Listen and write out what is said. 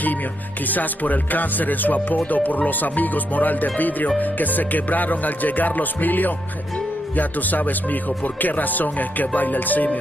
Quimio, quizás por el cáncer en su apodo, por los amigos moral de vidrio que se quebraron al llegar los milios. Ya tú sabes, mijo, por qué razón es que baila el simio.